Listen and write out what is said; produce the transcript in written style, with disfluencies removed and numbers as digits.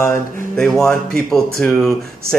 They want people to say.